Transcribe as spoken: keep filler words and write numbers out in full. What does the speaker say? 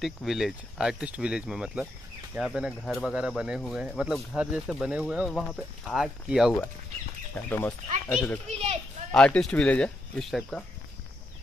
Village, artist village में मतलब यहाँ पे ना घर वगैरह बने हुए हैं, मतलब घर जैसे बने हुए हैं और वहाँ पे आर्ट किया हुआ है। यहाँ पे मस्त ऐसे देखो, आर्टिस्ट विलेज है इस टाइप का।